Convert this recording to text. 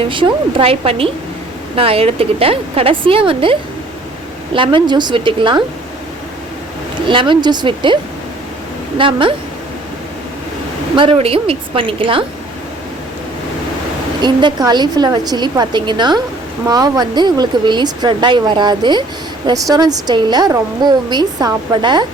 நிமிஷம் ட்ரை பண்ணி நான் எடுத்துக்கிட்டேன். கடைசியாக வந்து லெமன் ஜூஸ் விட்டுக்கலாம். லெமன் ஜூஸ் விட்டு நம்ம மறுபடியும் மிக்ஸ் பண்ணிக்கலாம். இந்த காலிஃப்ளவர் சில்லி பார்த்திங்கன்னா மாவு வந்து உங்களுக்கு வெளியே ஸ்ப்ரெட் ஆகி வராது. ரெஸ்டாரண்ட் ஸ்டைலில் ரொம்பவுமே சாப்பிட.